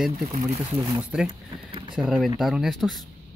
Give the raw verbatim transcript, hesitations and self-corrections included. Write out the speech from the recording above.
Como ahorita se los mostré, se reventaron estos.